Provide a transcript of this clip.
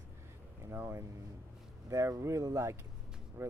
you know, and they really like it.